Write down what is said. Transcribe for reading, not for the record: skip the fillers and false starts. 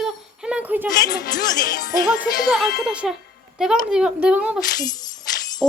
Hemen koyacağım şimdi. Oha, çok güzel arkadaşlar. Devam devam, devama basın.